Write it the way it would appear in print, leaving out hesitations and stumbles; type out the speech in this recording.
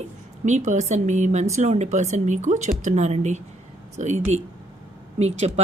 మీ person, మీ మనసులో ఉండే person మీకు చెప్తున్నారండి. సో ఇది మీకు చెప్పాలి.